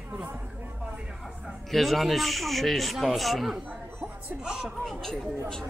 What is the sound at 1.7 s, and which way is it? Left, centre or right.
A man's voice, centre.